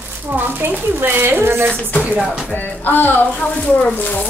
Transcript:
Aw, thank you, Liz. And then there's this cute outfit. Oh, how adorable.